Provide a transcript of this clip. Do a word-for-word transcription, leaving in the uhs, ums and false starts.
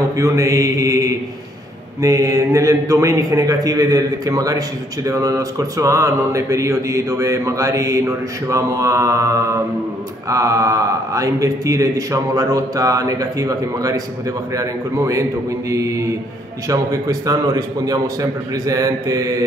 Più nei, nei, nelle domeniche negative del, che magari ci succedevano nello scorso anno, nei periodi dove magari non riuscivamo a, a, a invertire, diciamo, la rotta negativa che magari si poteva creare in quel momento. Quindi diciamo che quest'anno rispondiamo sempre presente.